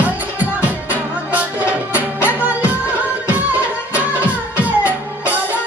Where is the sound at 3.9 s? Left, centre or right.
Centre.